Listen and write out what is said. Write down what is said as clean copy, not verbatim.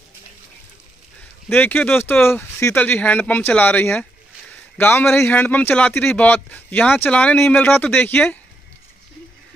देखिए दोस्तों, शीतल जी हैंडपंप चला रही हैं। गांव में रही हैंडपंप चलाती रही बहुत, यहाँ चलाने नहीं मिल रहा तो देखिए।